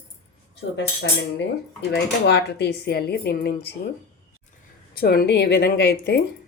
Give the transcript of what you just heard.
చూపిస్తానండి. ఇవైతే వాటర్ తీసేయాలి దీని నుంచి. చూడండి, ఈ విధంగా అయితే.